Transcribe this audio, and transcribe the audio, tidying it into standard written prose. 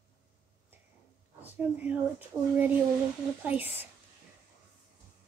Somehow it's already all over the place.